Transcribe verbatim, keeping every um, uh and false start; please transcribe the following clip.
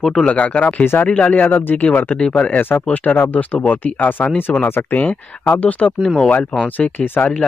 Photo लगाकर आप खेसारी लाल यादव जी के बर्थडे पर ऐसा पोस्टर आप दोस्तों बहुत ही आसानी से बना सकते हैं। आप दोस्तों अपने मोबाइल फोन से खेसारी लाल।